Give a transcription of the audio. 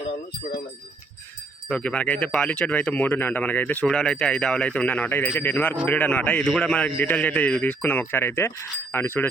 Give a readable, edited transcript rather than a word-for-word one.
Okay, మనకైతే పాలిచ్చేటివి అయితే మూడు ఉన్నాయంట. మనకైతే చూడాలి అయితే ఐదు ఆవులు అయితే ఉన్నాయన్నమాట. ఇదైతే డెన్మార్క్ బ్రీడ్ అనమాట. ఇది కూడా మనకి డీటెయిల్స్ అయితే తీసుకుందాం ఒకసారి అయితే. అండ్ చూడొచ్చు.